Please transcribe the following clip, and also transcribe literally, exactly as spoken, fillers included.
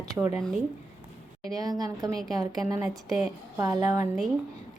చూడండి. వీడియో కనుక మీకు ఎవరికైనా నచ్చితే ఫాలో అవ్వండి.